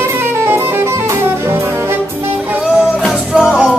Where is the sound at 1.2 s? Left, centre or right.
Right.